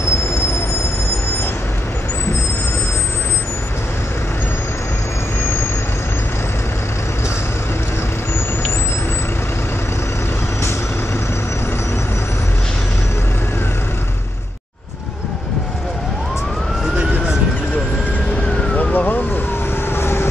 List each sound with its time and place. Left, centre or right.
18.8 s police car: left
19.9 s vehicle: left